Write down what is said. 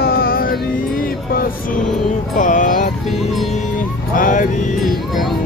Hari Pashupati Hari.